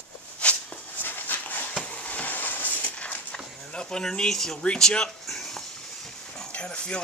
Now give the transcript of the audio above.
And up underneath, you'll reach up, kind of feel